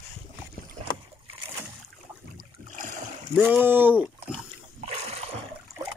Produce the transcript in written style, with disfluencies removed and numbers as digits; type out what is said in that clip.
Bro.